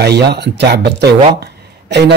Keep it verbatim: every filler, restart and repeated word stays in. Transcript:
نتاع بطيوة. أين.